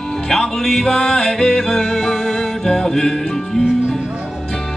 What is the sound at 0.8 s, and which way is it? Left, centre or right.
Music, centre.